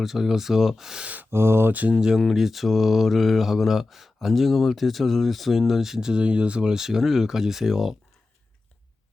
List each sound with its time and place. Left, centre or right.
0.0 s speech: centre
1.0 s speech: right
1.3 s speech: right
1.9 s speech: centre
2.2 s mantra: centre